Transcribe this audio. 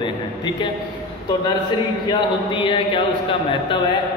हैं, ठीक है। तो नर्सरी क्या होती है, क्या उसका महत्व है,